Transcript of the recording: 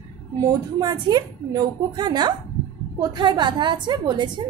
মধুমাঝির নৌকোখানা কোথায় বাঁধা আছে বলেছেন?